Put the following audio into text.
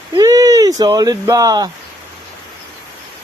Eee, solid ba?